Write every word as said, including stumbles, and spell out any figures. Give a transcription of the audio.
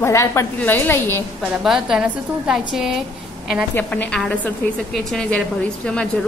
વધારે પડતી લઈ લઈએ, બરાબર, તો એનાથી શું થાય છે? એનાથી આપણને આડઅસર થઈ શકે છે અને જ્યારે ભવિષ્યમાં જરૂર.